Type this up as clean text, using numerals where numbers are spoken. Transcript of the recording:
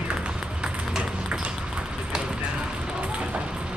It goes down.